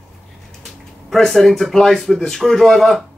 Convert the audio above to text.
Press that into place with the screwdriver.